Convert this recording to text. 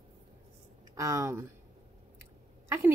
I can